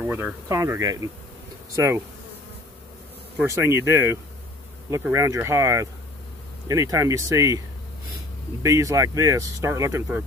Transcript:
Where they're congregating. So first thing you do, look around your hive. Anytime you see bees like this, start looking for